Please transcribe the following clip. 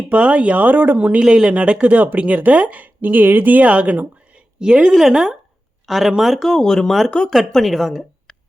இப்போ யாரோட முன்னிலையில் நடக்குது அப்படிங்கிறத நீங்கள் எழுதியே ஆகணும். எழுதலைன்னா அரை மார்க்கோ ஒரு மார்க்கோ கட் பண்ணிடுவாங்க.